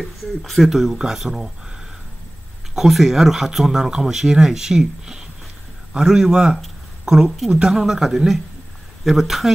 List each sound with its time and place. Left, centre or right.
0.0 s speech: centre
2.7 s speech: centre